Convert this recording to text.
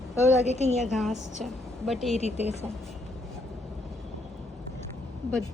એવું લાગે કે અહીંયા ઘાસ છે, બટ એ રીતે છે.